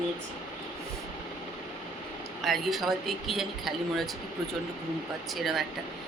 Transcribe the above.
নিয়েছি। আজকে সকাল থেকে কী জানি খালি মনে হচ্ছে কি প্রচণ্ড ঘুম পাচ্ছে, এরকম একটা।